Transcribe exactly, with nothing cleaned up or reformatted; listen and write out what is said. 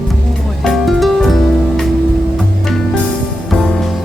Море.